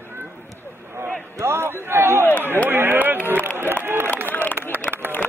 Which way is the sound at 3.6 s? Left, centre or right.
Right.